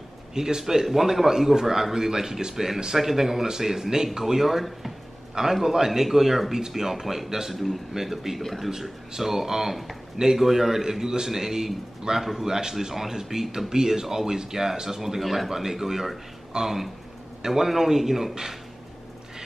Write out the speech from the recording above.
He can spit. One thing about Ego Vert I really like, he can spit. And the second thing I want to say is Nate Goyard. I ain't gonna lie, Nate Goyard beats be on point. That's the dude who made the beat, the producer. So, Nate Goyard, if you listen to any rapper who actually is on his beat, the beat is always gas. That's one thing I like about Nate Goyard. And one and only, you know,